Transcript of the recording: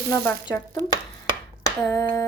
Buna bakacaktım.